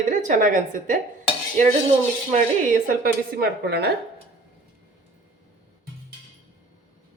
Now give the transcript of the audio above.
ಇದ್ದರೆ ಚೆನ್ನಾಗಿ ಅನಿಸುತ್ತೆ. ಎರಡನ್ನೂ ಮಿಕ್ಸ್ ಮಾಡಿ ಸ್ವಲ್ಪ ಬಿಸಿ ಮಾಡ್ಕೊಳ್ಳೋಣ.